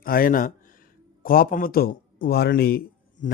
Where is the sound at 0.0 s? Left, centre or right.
Left.